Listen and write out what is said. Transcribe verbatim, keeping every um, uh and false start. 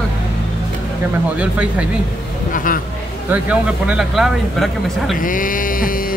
Que me jodió el Face I D. Ajá. Entonces tengo que poner la clave y esperar que me salga. Eh.